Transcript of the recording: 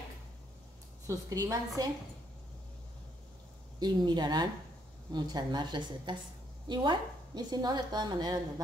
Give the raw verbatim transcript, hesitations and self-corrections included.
Suscríbanse y mirarán muchas más recetas. Igual, y si no, de todas maneras nos